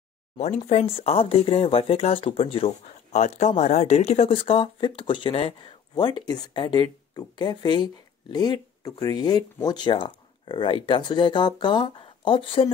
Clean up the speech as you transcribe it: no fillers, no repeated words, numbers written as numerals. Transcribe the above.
Morning friends, आप देख रहे हैं वाईफाई क्लास 2.0। आज का हमारा डेली टिफा क्विज का फिफ्थ क्वेश्चन है, what is added to cafe latte to create mocha? Right answer जाएगा आपका ऑप्शन।